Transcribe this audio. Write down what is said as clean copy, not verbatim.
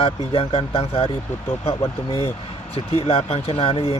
Piyaṃ kantaṃ sārīputto bhavantu me siddhilābhaṃ janānaye.